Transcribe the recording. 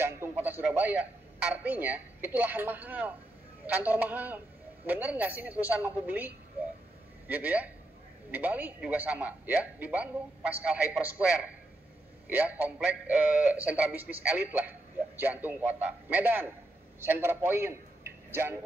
Jantung kota Surabaya. Artinya itu lahan mahal, kantor mahal. Bener nggak sih ini perusahaan mampu beli? Gitu ya. Di Bali juga sama ya. Di Bandung Pascal Hyper Square ya, komplek sentra bisnis elit lah, jantung kota. Medan Center Point, jantung.